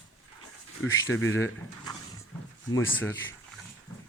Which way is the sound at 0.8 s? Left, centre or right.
Left.